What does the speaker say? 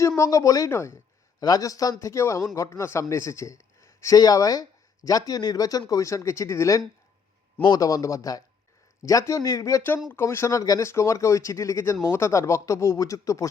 পশ্চিমবঙ্গ বলেই নয়, রাজস্থান থেকেও এমন ঘটনা সামনে এসেছে। সেই আবহে জাতীয় নির্বাচন কমিশনকে চিঠি দিলেন মমতা বন্দ্যোপাধ্যায়। জাতীয় নির্বাচন কমিশনার জ্ঞানেশ কুমারকে ওই চিঠি লিখেছেন মমতা। তার বক্তব্য, উপযুক্ত।